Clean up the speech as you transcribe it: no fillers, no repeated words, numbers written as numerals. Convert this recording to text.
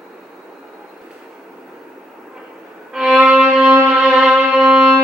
(no speech)